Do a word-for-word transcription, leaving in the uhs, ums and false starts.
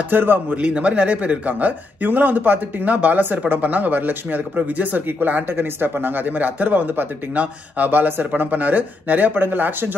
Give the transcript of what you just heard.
அதர்வா முரளி, இந்த மாதிரி நிறைய பேர் இருக்காங்க. இவங்களாம் வந்து பாத்துக்கிட்டீங்கன்னா பாலா சார் படம் பண்ணாங்க வரலட்சுமி. அதுக்கப்புறம் விஜய் சார் ஈக்குவல் ஆன்டகனிஸ்டா பண்ணாங்க. அதே மாதிரி அதர்வா வந்து பாத்துக்கிட்டீங்கன்னா பாலா சார் படம் பண்ணாரு. நிறைய படங்கள் ஆக்ஷன்.